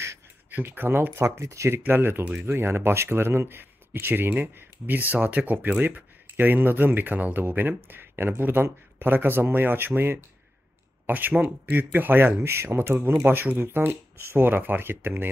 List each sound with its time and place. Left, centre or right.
0.5 s speech: right
1.4 s speech: right
1.9 s speech: right